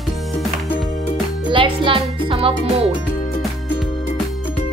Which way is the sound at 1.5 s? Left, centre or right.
Right.